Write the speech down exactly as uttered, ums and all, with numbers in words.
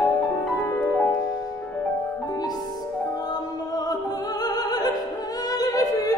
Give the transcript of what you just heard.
Quisquam.